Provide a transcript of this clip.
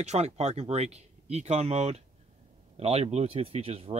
Electronic parking brake, econ mode, and all your Bluetooth features right.